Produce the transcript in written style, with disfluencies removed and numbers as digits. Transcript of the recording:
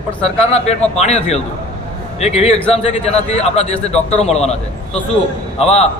પણ સરકારના પેટમાં પાણી નથી હલતું. એક એવી એક્ઝામ છે કે જેનાથી આપણા દેશને ડૉક્ટરો મળવાના છે, તો શું આવા?